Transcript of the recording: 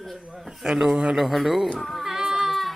Hello, hello, hello.